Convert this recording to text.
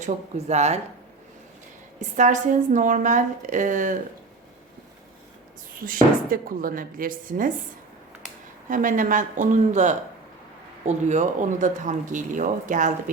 Çok güzel. İsterseniz normal su şişesi de kullanabilirsiniz. Hemen hemen onun da oluyor. Onu da tam geliyor. Geldi.